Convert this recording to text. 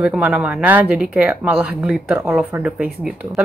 Kemana-mana, jadi kayak malah glitter all over the face gitu. Tapi